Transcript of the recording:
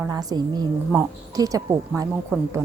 ราศีมีนเหมาะที่จะปลูกไม้มงคลตัว